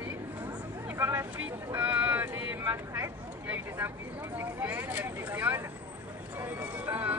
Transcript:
Qui par la suite les maltraite. Il y a eu des abus sexuels, il y a eu des viols.